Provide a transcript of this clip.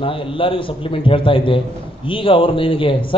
ಎಲ್ಲರಿಗೂ ಸಪ್ಲಿಮೆಂಟ್ ಹೇಳ್ತಾ ಇದ್ದೆ. ಈಗ ಅವರು ನಿನಗೆ.